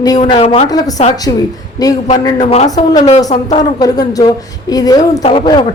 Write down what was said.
నీవు నా మాటలకు సాక్షివి. నీకు 12 మాసములలో సంతానం కలుగంచో ఈ దేవుని తలపై ఒక